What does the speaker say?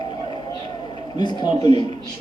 This company.